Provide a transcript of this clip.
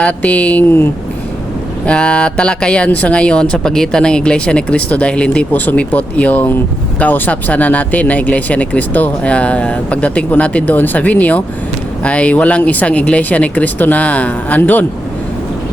Ating talakayan sa ngayon sa pagitan ng Iglesia ni Cristo dahil hindi po sumipot yung kausap sana natin na Iglesia ni Cristo. Pagdating po natin doon sa venue ay walang isang Iglesia ni Cristo na andon.